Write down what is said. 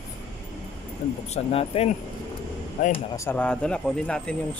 Buksan natin. Ay, nakasarado na. Kunin natin yung